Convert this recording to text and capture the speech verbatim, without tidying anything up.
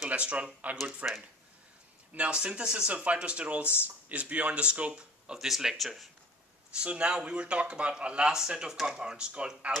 Cholesterol, our good friend. Now, synthesis of phytosterols is beyond the scope of this lecture. So now we will talk about our last set of compounds called